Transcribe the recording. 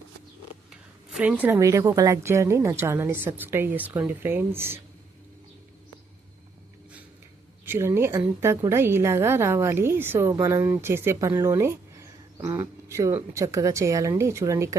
Friends, నా వీడియోకి ఒక లైక్ చేయండి, నా ఛానల్ని సబ్స్క్రైబ్ చేసుకోండి ఫ్రెండ్స్. చూడండి, అంతా కూడా ఇలాగా రావాలి. సో మనం చేసే పనిలోనే చక్కగా చేయాలండి. చూడండి, ఇక్కడ.